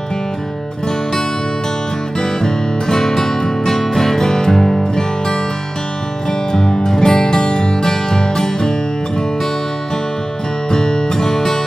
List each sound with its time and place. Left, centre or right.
2.1 s music: left
6.5 s music: left
10.7 s music: left